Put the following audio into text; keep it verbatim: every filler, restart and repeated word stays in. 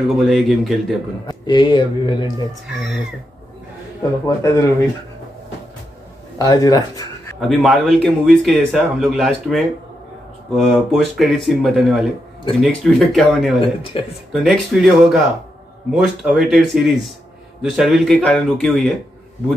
को बोला ये गेम खेलते हैं अपन। यही है अभी वैलेंटाइंस तो बता दो आज रात। अभी मार्वल के मूवीज के जैसा हम लोग लास्ट में post credit scene बताने वाले नेक्स्ट वीडियो क्या होने वाला है। तो नेक्स्ट वीडियो होगा most awaited series जो शर्विल के कारण रुकी हुई है।